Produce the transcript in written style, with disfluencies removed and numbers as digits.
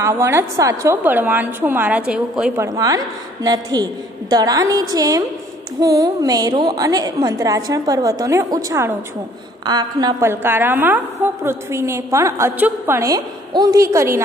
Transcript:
રાવણ જ સાચો બળવાન છું, મારા જેવું કોઈ બળવાન નથી. દડાની જેમ હું મેરુ અને મંદરાચળ પર્વતોને ઉછાળું છું. આંખના પલકારામાં હું પૃથ્વીને પણ અચૂકપણે ઊંધી કરી.